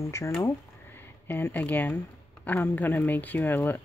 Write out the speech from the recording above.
Journal. And again, I'm gonna make you a